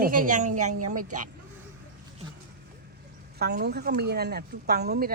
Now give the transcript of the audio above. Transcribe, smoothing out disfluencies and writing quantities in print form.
นี่ก็ยังไม่จัด ฝั่งนู้นเขาก็มีนั่นน่ะฝั่งนู้นมี